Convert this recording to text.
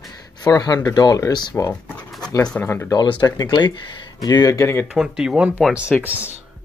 For $100, well, less than $100 technically, you are getting a 21.6.